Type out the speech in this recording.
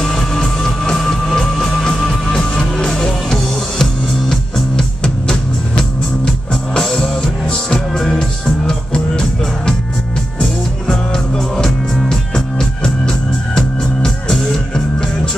Siento amor cada vez que abres la puerta, un ardor en el pecho.